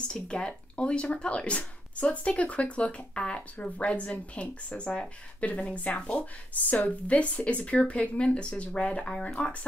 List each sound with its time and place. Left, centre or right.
0.1 s speech: centre